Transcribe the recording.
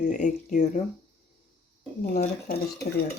Ekliyorum. Bunları karıştırıyorum.